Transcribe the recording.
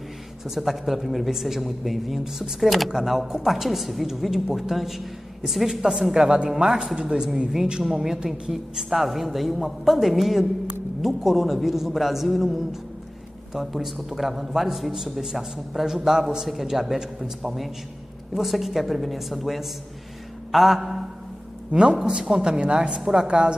Se você está aqui pela primeira vez, seja muito bem-vindo. Subscreva no canal, compartilhe esse vídeo, um vídeo importante. Esse vídeo está sendo gravado em março de 2020, no momento em que está havendo aí uma pandemia do coronavírus no Brasil e no mundo. Então é por isso que eu estou gravando vários vídeos sobre esse assunto, para ajudar você que é diabético principalmente, e você que quer prevenir essa doença, a não se contaminar se por acaso.